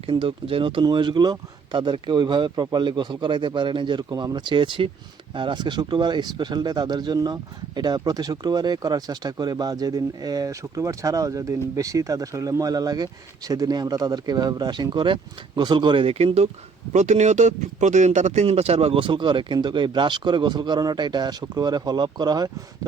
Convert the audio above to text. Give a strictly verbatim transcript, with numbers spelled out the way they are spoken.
কিন্তু যে নতুন মহিষগুলো তাদেরকে ওইভাবে প্রপারলি গোসল করাইতে পারেনি যেরকম আমরা চেয়েছি। আর আজকে শুক্রবার স্পেশাল ডে তাদের জন্য, এটা প্রতি শুক্রবারে করার চেষ্টা করে, বা যেদিন শুক্রবার ছাড়াও যেদিন বেশি তাদের শরীরে ময়লা লাগে সেদিনই আমরা তাদেরকে এভাবে ব্রাশিং করে গোসল করে দিই। কিন্তু প্রতিনিয়ত প্রতিদিন তারা তিন বা চারবার গোসল করে, কিন্তু এই ব্রাশ করে গোসল করানোটা এটা শুক্রবারে ফলো আপ করা হয়। তো।